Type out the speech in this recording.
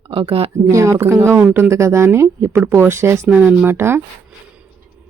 ఒక జ్ఞాపకంగా ఉంటుంది కదా అని ఇప్పుడు పోస్ట్ చేస్తున్నాను అనమాట.